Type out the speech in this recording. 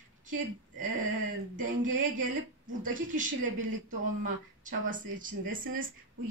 Ki dengeye gelip buradaki kişiyle birlikte olma çabası içindesiniz. Bu